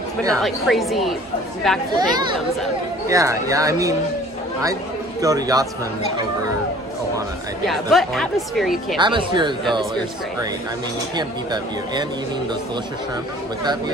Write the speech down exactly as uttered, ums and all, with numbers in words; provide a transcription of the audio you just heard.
Yeah. But not like crazy backflipping thumbs up. Yeah, yeah. I mean, I'd go to Yachtsman over Ohana, I think. Yeah, but point. atmosphere you can't beat. Atmosphere, though, is Atmosphere's great. great. I mean, you can't beat that view. And eating those delicious shrimp with that view.